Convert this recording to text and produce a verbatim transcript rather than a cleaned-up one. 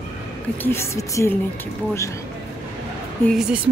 Какие светильники, боже. Их здесь.